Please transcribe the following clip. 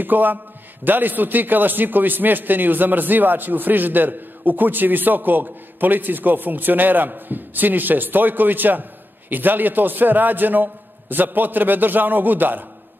Kalašnjikova? Da li su ti kalašnjikovi smješteni u zamrzivač i u frižider u kući visokog policijskog funkcionera Siniše Stojkovića? I da li je to sve rađeno za potrebe državnog udara?